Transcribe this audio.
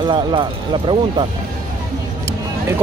la pregunta.